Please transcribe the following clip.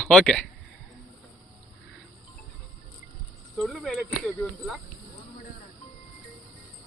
Okay. ಸೊಳ್ಳು ಮೇಲೆ ಒಂದ್ಸಲ.